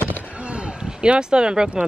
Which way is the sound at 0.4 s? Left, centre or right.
Right.